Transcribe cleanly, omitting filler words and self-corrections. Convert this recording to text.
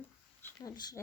Şunları şuraya.